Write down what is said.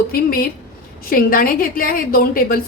कोथिंबीर, शेंगदाणे घेतले आहेत 2 टेबल.